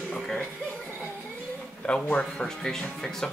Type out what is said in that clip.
Okay. That'll work. First patient fix up.